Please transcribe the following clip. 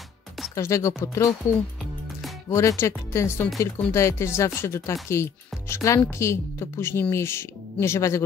Z każdego po trochu. Woreczek ten z tą tylką daję też zawsze do takiej szklanki, to później nie trzeba tego.